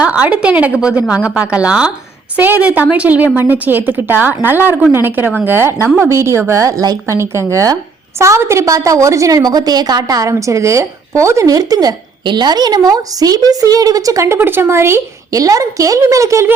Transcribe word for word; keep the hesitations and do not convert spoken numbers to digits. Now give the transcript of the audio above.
அடுத்து என்ன நடக்க போகுதுன்னு வாங்க பார்க்கலாம். சேது தமிழ்ச்செல்வியை மன்னிச்சு ஏத்துக்கிட்டா நல்லா இருக்கும்னு நினைக்கிறவங்க நம்ம வீடியோவை லைக் பண்ணிக்கோங்க. சாவித்திரி பார்த்தா ஒரிஜினல் முகத்தையே காட்ட ஆரம்பிச்சிருது. போதும், நிறுத்துங்க. எல்லாரும் என்னமோ சிபிசிஐடி வச்சு கண்டுபிடிச்ச மாதிரி எல்லாரும் கேள்வி மேல கேள்வி.